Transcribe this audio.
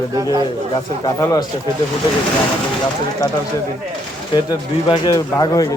এদিকে গাছের কাঁঠালও আসছে, ফেটে ফুটে গেছে। আমাদের গাছের কাঁঠাল সেদিন ফেটে দুই ভাগে ভাগ হয়ে গেছে।